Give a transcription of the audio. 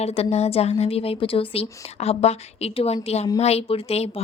మాట్లాడుతున్న జాహ్నవి వైపు చూసి, అబ్బా ఇటువంటి అమ్మాయి పుడితే.